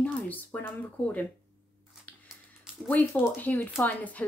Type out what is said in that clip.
Knows when I'm recording. We thought he would find this